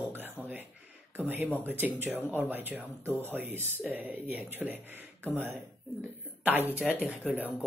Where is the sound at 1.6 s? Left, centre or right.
Right.